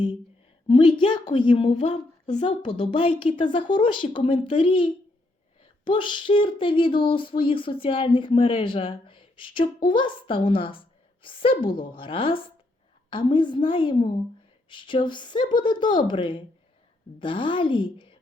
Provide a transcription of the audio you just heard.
Ми дякуємо вам за вподобайки та за хороші коментарі. Поширте відео у своїх соціальних мережах, щоб у вас та у нас все було гаразд. А ми знаємо, що все буде добре. Далі.